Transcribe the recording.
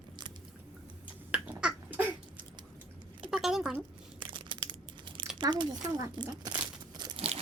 아! 이빨 깨진 거 아니? 맛은 비슷한 것 같은데?